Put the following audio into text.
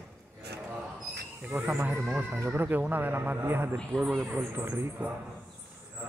Qué cosa más hermosa. Yo creo que es una de las más viejas del pueblo de Puerto Rico.